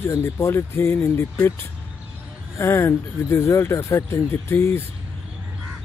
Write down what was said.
And the polythene in the pit, and with the result affecting the trees.